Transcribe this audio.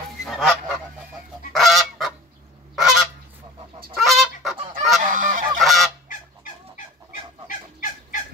(no speech)